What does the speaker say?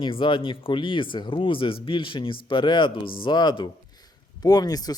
Задніх коліс, грузи збільшені спереду, ззаду. Повністю.